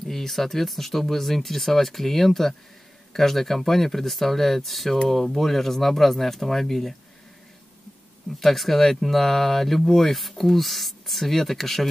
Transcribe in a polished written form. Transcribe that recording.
И, соответственно, чтобы заинтересовать клиента, каждая компания предоставляет все более разнообразные автомобили. Так сказать, на любой вкус, цвет и кошелек.